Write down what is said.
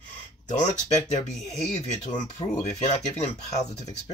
Don't expect their behavior to improve if you're not giving them positive experience.